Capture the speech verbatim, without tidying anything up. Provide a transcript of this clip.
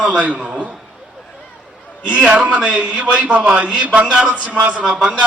ಅಲ್ಲ ಇವನು. ಈ ಅರಮನೆ, ಈ ವೈಭವ, ಈ ಬಂಗಾರದ ಸಿಂಹಾಸನ, ಬಂಗಾರ.